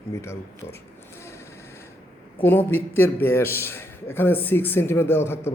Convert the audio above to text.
Metre উত্তর। কোনো বৃত্তের ব্যাস এখানে 6 সেন্টিমিটার দেওয়া থাকতে।